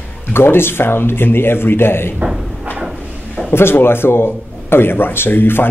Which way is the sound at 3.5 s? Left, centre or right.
Left.